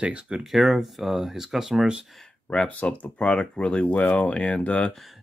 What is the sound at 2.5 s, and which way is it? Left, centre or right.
Speech, left.